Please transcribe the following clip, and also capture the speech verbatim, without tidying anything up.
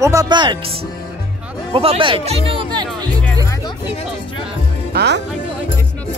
What about Bex? What about Bex? I know Bex. Are you people? Huh?